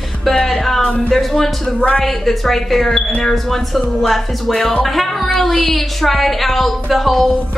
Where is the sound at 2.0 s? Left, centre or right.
Centre.